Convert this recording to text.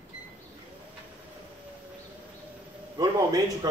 Normalmente o